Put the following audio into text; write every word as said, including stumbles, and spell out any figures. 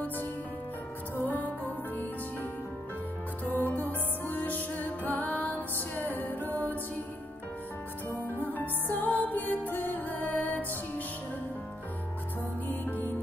Kto go widzi, kto go słyszy, Pan się rodzi. Kto ma w sobie tyle ciszy, kto nie ginie.